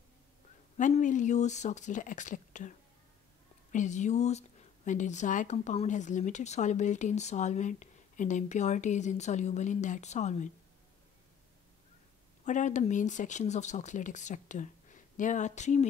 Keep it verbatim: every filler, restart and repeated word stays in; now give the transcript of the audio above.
When we'll use Soxhlet extractor? It is used when the desired compound has limited solubility in solvent and the impurity is insoluble in that solvent. What are the main sections of Soxhlet extractor? There are three main